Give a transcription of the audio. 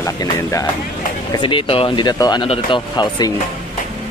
Laki na yung daan. Kasi dito, hindi na to, ano dito, housing.